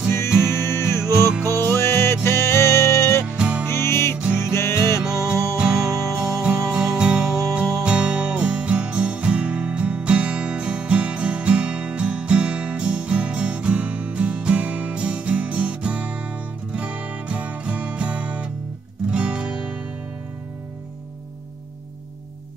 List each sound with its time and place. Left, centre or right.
0.5 s music: left
3.3 s music: centre
3.6 s music: left
5.0 s music: centre